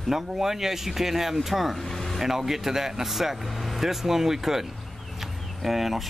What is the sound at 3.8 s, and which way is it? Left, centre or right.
Speech, centre.